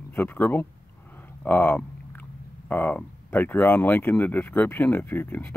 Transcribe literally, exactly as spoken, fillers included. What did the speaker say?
Subscribble. Um, uh, Patreon link in the description if you can.